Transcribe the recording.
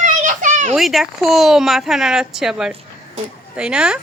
ওই দেখো মাথা নাড়াচ্ছে আবার, তাই না?